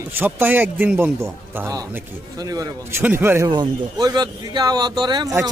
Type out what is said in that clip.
সপ্তাহে একদিন বন্ধ তাহলে নাকি? শনিবারে বন্ধ। শনিবারে বন্ধ। ওইবার দিকে আবার ধরে।